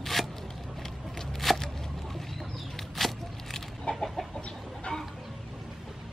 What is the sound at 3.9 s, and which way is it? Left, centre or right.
Chicken, left.